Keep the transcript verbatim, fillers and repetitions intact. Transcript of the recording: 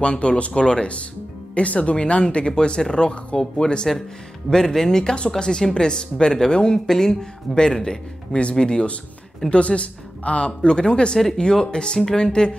Cuanto a los colores. Esta dominante que puede ser rojo, puede ser verde. En mi caso casi siempre es verde. Veo un pelín verde mis vídeos. Entonces, uh, lo que tengo que hacer yo es simplemente